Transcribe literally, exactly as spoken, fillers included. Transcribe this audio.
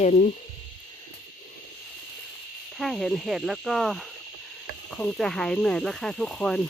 ห็น ถ้าเห็นเห็ดแล้วก็ คงจะหายเหนื่อยแล้วค่ะทุกคน